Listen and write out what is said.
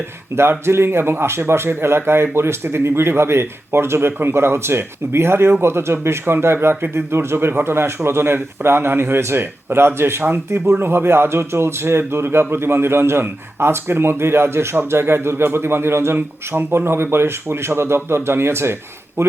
দার্জিলিং এবং আশেপাশের এলাকায় পরিস্থিতি নিবিড়ভাবে পর্যবেক্ষণ করা হচ্ছে। বিহারেও গত 24 ঘন্টায় প্রাকৃতিক দুর্যোগের ঘটনায় 16 জনের প্রাণহানি হয়েছে। রাজ্যে শান্তিপূর্ণভাবে আজও চলছে দুর্গা প্রতিমা নিরঞ্জন। আজকের মধ্যেই রাজ্যের সব জায়গায় দুর্গা প্রতিমা নিরঞ্জন সম্পন্ন হবে বলে পুলিশ সদর দপ্তর জানিয়েছে।